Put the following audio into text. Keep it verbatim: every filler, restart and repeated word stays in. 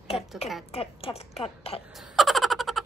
Have to cut. Cut, cut, cut, cut, cut.